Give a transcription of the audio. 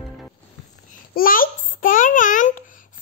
Like, stir and